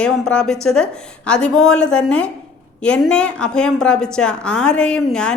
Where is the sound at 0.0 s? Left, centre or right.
Centre.